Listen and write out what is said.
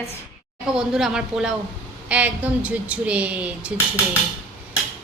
দেখো বন্ধুরা, আমার পোলাও একদম ঝুরঝুরে ঝুরঝুরে।